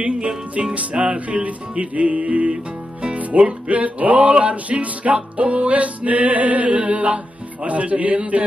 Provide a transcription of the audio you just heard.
Ingenting särskilt i det. Folk betalar sin skatt och är snälla, fast det inte.